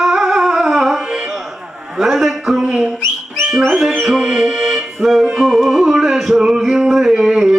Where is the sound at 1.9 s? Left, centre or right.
Centre.